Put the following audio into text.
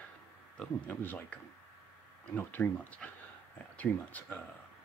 Boom, it was like, no, 3 months. Yeah, 3 months.